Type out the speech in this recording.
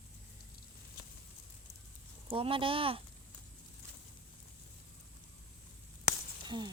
หัวมาเด้อ